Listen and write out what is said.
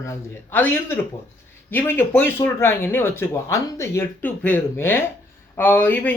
தெரியாது. அது இருந்துட்டு போகுது. இவங்க பொய் சொல்கிறாங்கன்னே வச்சுக்குவோம். அந்த 8 பேருமே இவங்க.